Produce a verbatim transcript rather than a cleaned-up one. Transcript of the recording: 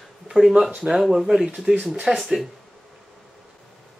Pretty much now we're ready to do some testing.